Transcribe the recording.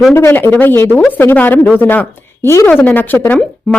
2025 శనివారం రోజున. ఈ రోజున నక్షత్రం.